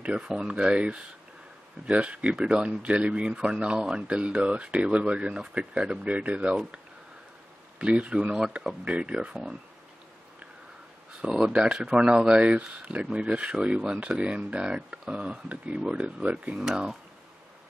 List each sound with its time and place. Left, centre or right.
0.0 s speech: centre
7.8 s speech: centre
11.1 s speech: centre